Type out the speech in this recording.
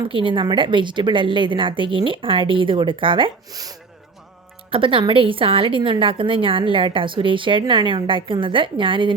നമുക്കിനി നമ്മുടെ വെജിറ്റബിൾ എല്ലാം ഇതിനകത്തേക്ക് ഇനി ആഡ് ചെയ്ത് കൊടുക്കാവേ. അപ്പോൾ നമ്മുടെ ഈ സാലഡ് ഇന്ന് ഉണ്ടാക്കുന്നത് ഞാനല്ല കേട്ടോ, സുരേഷ് ചേട്ടനാണ് ഉണ്ടാക്കുന്നത്. ഞാനിതിന്റെ